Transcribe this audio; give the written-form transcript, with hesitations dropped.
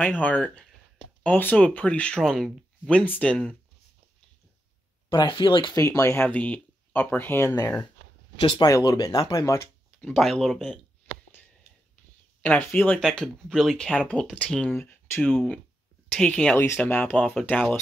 Reinhardt, also a pretty strong Winston, but I feel like Fayt might have the upper hand there, just by a little bit. Not by much, by a little bit. And I feel like that could really catapult the team to taking at least a map off of Dallas.